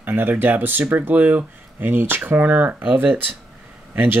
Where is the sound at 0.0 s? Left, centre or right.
Right.